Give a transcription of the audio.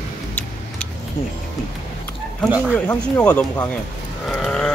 향신료가 너무 강해.